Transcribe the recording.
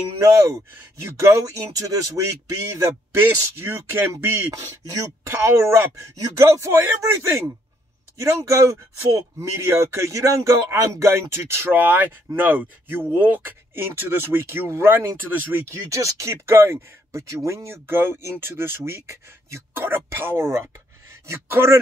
No, you go into this week, be the best you can be. You power up. You go for everything. You don't go for mediocre. You don't go, I'm going to try. No, you walk into this week. You run into this week. You just keep going. But when you go into this week, you got to power up. You got to